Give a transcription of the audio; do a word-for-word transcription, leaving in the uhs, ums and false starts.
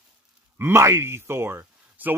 Mighty Thor. So